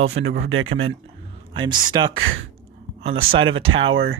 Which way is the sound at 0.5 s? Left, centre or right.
Right.